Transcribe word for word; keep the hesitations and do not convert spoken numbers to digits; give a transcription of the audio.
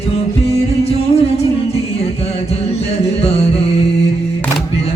ചോപ്പേരും ചോര ചിന്തിയ താജുല്ലഹ്ബാരേ. മാപ്പിള.